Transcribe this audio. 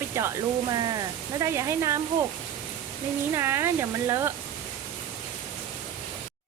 ไปเจาะรูมานาดาอย่าให้น้ำหก ในนี้นะ เดี๋ยวมันเลอะ